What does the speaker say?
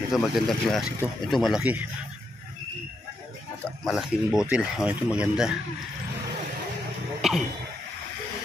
Ito magandang klase ito. Ito malaki. Malaking botel. Oh, ito maganda.